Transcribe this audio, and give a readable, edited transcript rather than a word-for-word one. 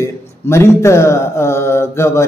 మరింత గా వారి.